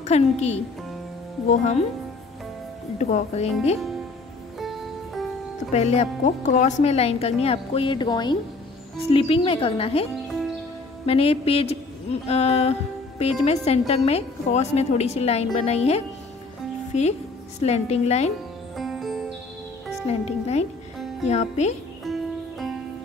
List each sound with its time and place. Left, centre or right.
0.0 s a woman's voice: left
3.0 s a woman's voice: left
4.6 s music: centre
5.7 s a woman's voice: left
11.1 s a woman's voice: centre
17.6 s a woman's voice: left
18.8 s music: centre
20.1 s a woman's voice: left
22.0 s music: centre